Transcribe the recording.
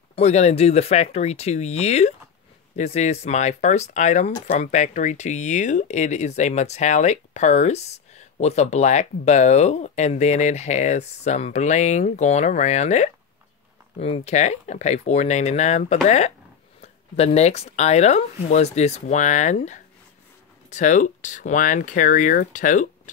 We're going to do the Factory2U. This is my first item from Factory2U. It is a metallic purse with a black bow, and then it has some bling going around it. Okay, I paid $4.99 for that. The next item was this wine tote, wine carrier tote.